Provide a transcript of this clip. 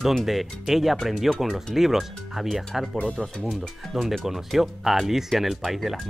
Donde ella aprendió con los libros a viajar por otros mundos, donde conoció a Alicia en el País de las